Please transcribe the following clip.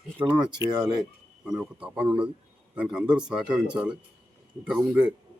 ఎట్లనైనా చేయాలి అనే ఒక తపన ఉన్నది. దానికి అందరూ సహకరించాలి. ఇంతకుముందే.